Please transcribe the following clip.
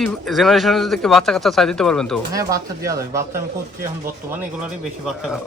জেনারেশনে যদি কেউ বাচ্চা কাচ্চা চাই দিতে পারবেন তো? হ্যাঁ, বাচ্চা দেওয়া যাবে। বাচ্চা আমি করছি এখন বর্তমানে, এগুলোরই বেশি বাচ্চা।